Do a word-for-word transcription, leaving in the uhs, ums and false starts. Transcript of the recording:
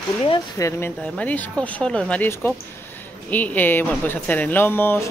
Peculiar, se alimenta de marisco, solo de marisco. Y eh, bueno, puedes hacer en lomos.